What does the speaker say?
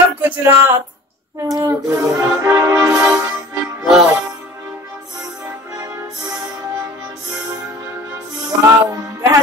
Gujarat. Wow. Wow. That